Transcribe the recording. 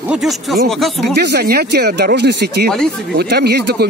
Вот девушка сказала, ну, без занятия дорожной сети. Вот там есть документы.